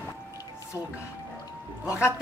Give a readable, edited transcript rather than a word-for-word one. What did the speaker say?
そうか、わかった。